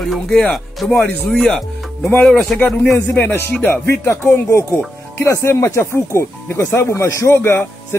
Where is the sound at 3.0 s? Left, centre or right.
Left.